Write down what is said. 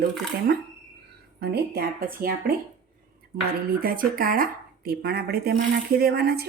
દઉં છું તેમાં. અને ત્યાર પછી આપણે મરી લીધા છે કાળા, તે પણ આપણે તેમાં નાખી દેવાના છે.